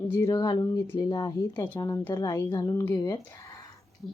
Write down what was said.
जिरं घालून घेतलेलं आहे. त्याच्यानंतर राई घालून घेऊयात.